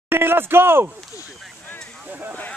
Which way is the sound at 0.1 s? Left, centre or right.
Right.